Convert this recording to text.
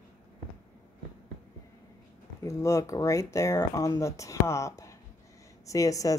If you look right there on the top, see it says